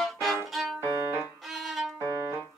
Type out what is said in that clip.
(no speech)